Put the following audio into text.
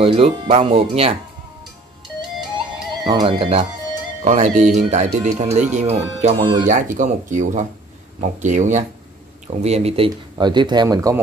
Người lướt bao mượt nha, ngon lành cành đào. Con này thì hiện tại TT thanh lý chỉ cho mọi người giá chỉ có 1 triệu thôi, 1 triệu nha, con VNPT. Rồi tiếp theo mình có một.